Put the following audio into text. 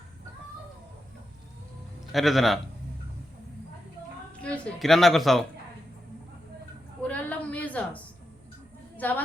এটা না। কি হয়েছে? কি রান্না করছাও? ওরে আল্লাহ মেজাজ। যাবা।